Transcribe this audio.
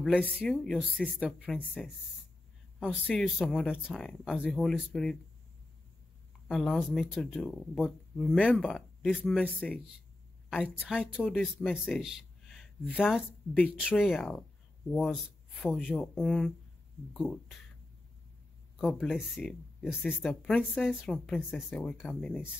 Bless you, your sister Princess. I'll see you some other time as the Holy Spirit allows me to do. But remember this message. I titled this message, That Betrayal Was for Your Own Good. God bless you. Your sister Princess from Princess Eweka Ministry.